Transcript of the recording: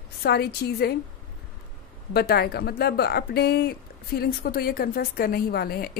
सारी चीज़ें बताएगा, मतलब अपने फीलिंग्स को तो ये कन्फेस करने ही वाले हैं।